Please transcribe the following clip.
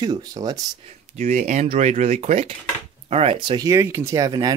So let's do the Android really quick. Alright, so here you can see I have an